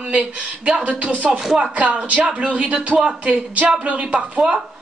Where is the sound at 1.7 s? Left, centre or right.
Right.